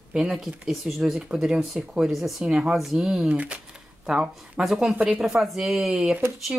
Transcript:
Pena que esses dois aqui poderiam ser cores assim, né? Rosinha, tal. Mas eu comprei pra fazer aperitivo.